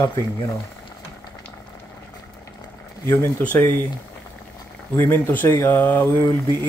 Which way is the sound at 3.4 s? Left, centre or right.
Left.